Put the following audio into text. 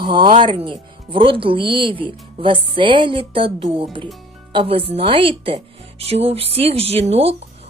Гарні, вродливі, веселі та добрі. А ви знаєте, що у всіх жінок